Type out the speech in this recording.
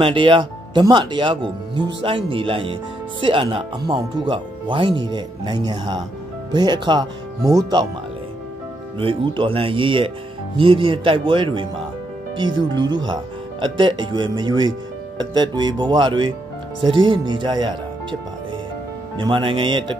န်တရားဓမ္မတရားကိုမြူဆိုင်နေလိုက်ရင်စစ်အာဏာအမှောင်ထုကဝိုင်းနေတဲ့နိုင်ငံဟာဘယ်အခါမိုးတောက်မှာလဲ။နွေဦးတော်လှန်ရေးရဲ့မြေပြင်တိုက်ပွဲတွေမှာပြည်သူလူထုဟာအသက်အရွယ်မရွေးအသက်တွေဘဝတွေစတေးနေကြရတာဖြစ်ပါတယ်။မြန်မာနိုင်ငံရဲ့